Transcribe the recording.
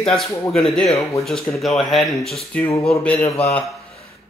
That's what we're going to do. We're just going to go ahead and just do a little bit of